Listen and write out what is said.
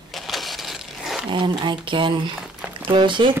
And I can close it.